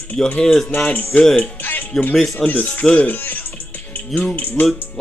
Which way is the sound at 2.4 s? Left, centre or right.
Left.